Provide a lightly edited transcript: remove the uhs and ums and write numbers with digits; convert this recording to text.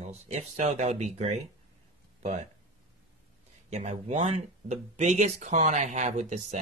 If so, that would be great. But yeah, the biggest con I have with this set.